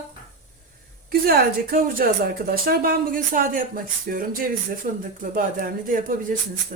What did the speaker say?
Güzelce kavuracağız arkadaşlar. Ben bugün sade yapmak istiyorum. Cevizli, fındıklı, bademli de yapabilirsiniz.